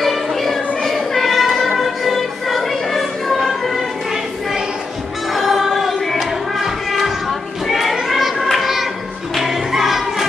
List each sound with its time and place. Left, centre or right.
0.0 s music: centre
5.3 s music: centre
7.6 s children playing: centre
8.1 s a sound: centre
9.3 s choir: centre